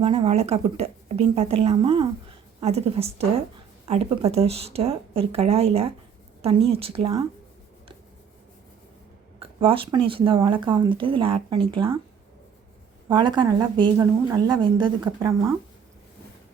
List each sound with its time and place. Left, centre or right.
0.0 s a woman's voice: right
9.6 s a woman's voice: centre
13.1 s a woman's voice: centre